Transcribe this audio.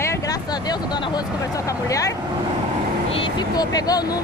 Graças a Deus, a dona Rose conversou com a mulher e ficou, pegou o número.